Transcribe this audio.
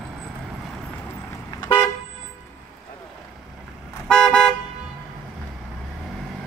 (no speech)